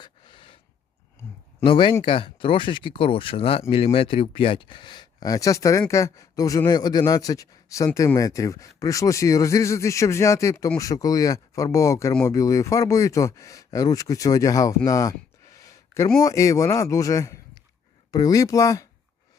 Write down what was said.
Новенька трошечки коротша, на міліметрів 5. А ця старенька довжиною 11 сантиметрів. Прийшлося її розрізати, щоб зняти, тому що коли я фарбував кермо білою фарбою, то ручку цю одягав на кермо, і вона дуже прилипла.